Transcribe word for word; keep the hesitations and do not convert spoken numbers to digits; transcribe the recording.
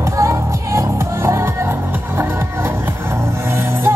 Looking for love.